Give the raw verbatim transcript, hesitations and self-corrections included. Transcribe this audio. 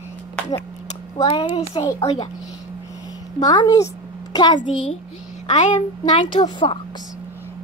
What did I say? Oh yeah. Mom is Kazi. I am Nine Fox.